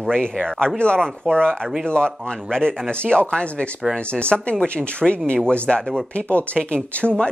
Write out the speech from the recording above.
Gray hair. I read a lot on Quora, I read a lot on Reddit, and I see all kinds of experiences. Something which intrigued me was that there were people taking too much